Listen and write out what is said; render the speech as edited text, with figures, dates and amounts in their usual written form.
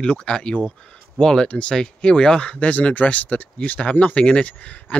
Look at your wallet and say, here we are, there's an address that used to have nothing in it, and